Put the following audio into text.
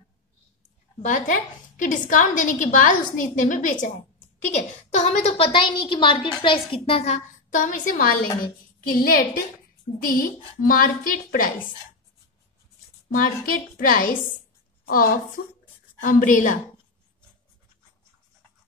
बात है कि डिस्काउंट देने के बाद उसने इतने में बेचा है, ठीक है। तो हमें तो पता ही नहीं कि मार्केट प्राइस कितना था, तो हम इसे मान लेंगे कि let the market price of umbrella।